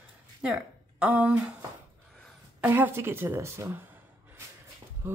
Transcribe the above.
There. I have to get to this, so.